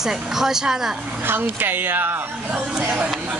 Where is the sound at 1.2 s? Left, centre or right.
Right.